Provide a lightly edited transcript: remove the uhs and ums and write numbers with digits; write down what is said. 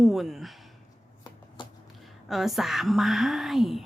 Moon สามไม้